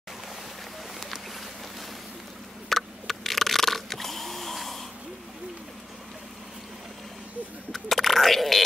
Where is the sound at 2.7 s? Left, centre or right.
Centre.